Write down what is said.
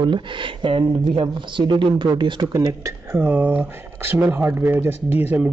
And we have a facility in Proteus to connect external hardware, just GSM.